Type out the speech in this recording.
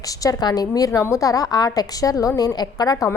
Texture కానీ మీరు నమ్ముతారా, ఆ టెక్స్చర్లో నేను ఎక్కడ టొమాటో.